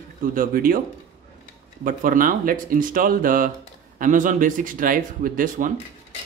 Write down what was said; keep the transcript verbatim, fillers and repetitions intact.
to the video. But for now, let's install the Amazon Basics drive with this one.